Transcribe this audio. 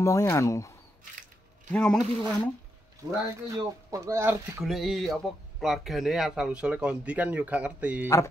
Ngomongnya anu. Ini ngomongnya piye, Lurah, Mang? Lurah iki yo pokoke arep digoleki apa keluargane, asal usule kondi kan yo gak ngerti. Arep.